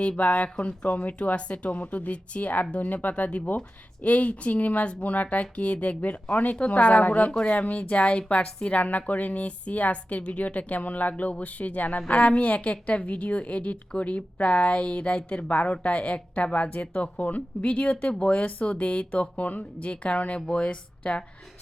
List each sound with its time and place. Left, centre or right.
0.2 s a woman's voice: left